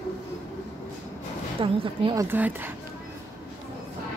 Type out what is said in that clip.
Tanggap niyo agad.